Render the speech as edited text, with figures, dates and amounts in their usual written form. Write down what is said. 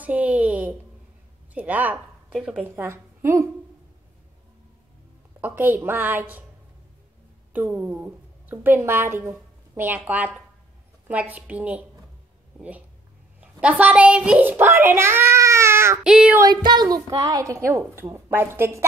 Ser, sei lá, deixa eu pensar. Ok, Mike. Do Super Mario 64. Mike Spinner. Da falei, spoiler, não! E o oitavo lugar, esse aqui é o último. Mas tem.